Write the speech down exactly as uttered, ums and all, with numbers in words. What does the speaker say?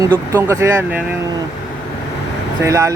Dugtong kasi yan, yan yung sa ilalim.